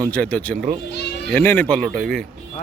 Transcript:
నుంచి అయితే వచ్చిండ్రు. ఎన్ని పళ్ళు ఉంటాయి ఇవి?